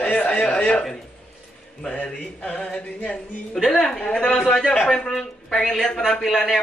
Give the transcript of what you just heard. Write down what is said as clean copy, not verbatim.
Ayo, ayo, ayo. Mari adu nyanyi. Udahlah, kita langsung aja. Aku pengen lihat penampilannya.